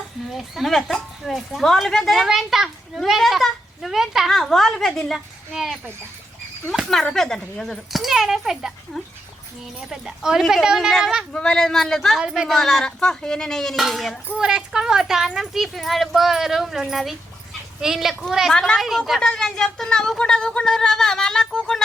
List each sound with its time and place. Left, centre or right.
0.3 s a woman's voice: centre
8.0 s a woman's voice: centre
9.9 s a woman's voice: centre
11.3 s speech: centre
14.3 s a woman's voice: centre
18.5 s speech: centre
18.8 s a woman's voice: centre